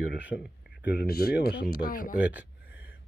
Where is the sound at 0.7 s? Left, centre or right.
Left.